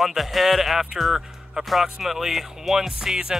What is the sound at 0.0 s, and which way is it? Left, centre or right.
Speech, centre.